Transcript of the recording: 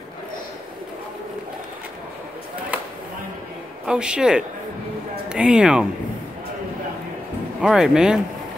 Oh shit. Damn. All right, man.